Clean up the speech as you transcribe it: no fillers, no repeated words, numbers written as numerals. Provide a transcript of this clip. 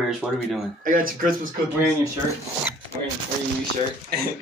What are we doing? I got your Christmas cookies. Wearing your shirt. Wearing your shirt.